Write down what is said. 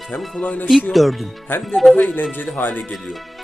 Hem kolaylaşıyor İlk dördün. hem de daha eğlenceli hale geliyor.